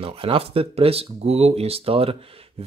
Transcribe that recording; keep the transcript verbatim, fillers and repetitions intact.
Now, and after that, press Google Installer.